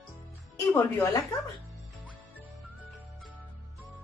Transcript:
Y volvió a la cama.